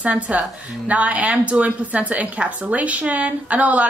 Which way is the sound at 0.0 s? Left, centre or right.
Right.